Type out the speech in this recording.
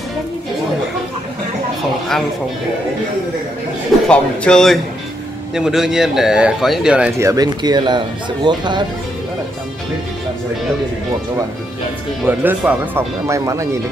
Phòng ăn, phòng ngủ, phòng chơi. Nhưng mà đương nhiên để có những điều này thì ở bên kia là sự work hard rất là chăm chỉ, làm việc rất điên cuồng các bạn. Vừa lướt qua cái phòng rất may mắn là nhìn thấy.